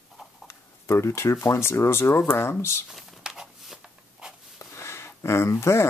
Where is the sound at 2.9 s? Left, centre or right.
Centre.